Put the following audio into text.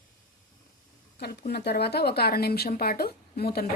కలుపుకున్న తర్వాత ఒక అర నిమిషం పాటు మూతను.